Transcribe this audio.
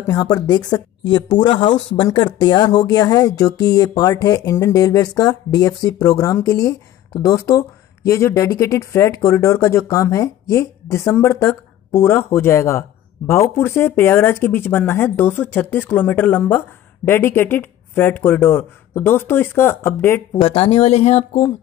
यहाँ पर देख सकते ये पूरा हाउस बनकर तैयार हो गया है, जो कि ये पार्ट है इंडियन रेलवेज का DFC programme के लिए। तो दोस्तों ये जो dedicated freight corridor का जो काम है ये दिसंबर तक पूरा हो जाएगा। भाऊपुर से प्रयागराज के बीच बनना है 236 किलोमीटर लंबा dedicated freight corridor. तो दोस्तों इसका अपडेट बताने वाले हैं आपको।